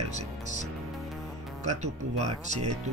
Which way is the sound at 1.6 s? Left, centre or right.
Centre.